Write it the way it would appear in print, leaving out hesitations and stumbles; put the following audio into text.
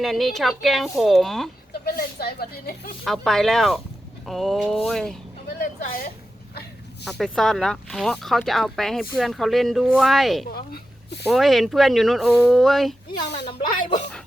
แนนนี่ชอบแกล้งผม จะไปเล่นใจบัดทีนี้ เอาไปแล้ว โอ้ย เอาไปเล่นใจ เอาไปซ่อนแล้วอ๋อเขาจะเอาไปให้เพื่อนเขาเล่นด้วย โอ้ยเห็นเพื่อนอยู่นู่นโอ้ย นี่ยังน่ะน้ำลายบ่